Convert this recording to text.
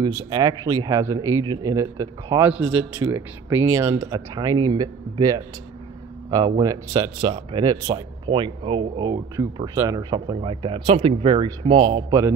Actually has an agent in it that causes it to expand a tiny bit when it sets up, and it's like 0.002% or something like that. Something very small, but